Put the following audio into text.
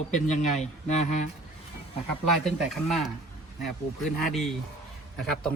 เป็นยังไงนะฮะ นะครับไล่ตั้งแต่ข้างหน้านะปูพื้น 5D นะครับตรง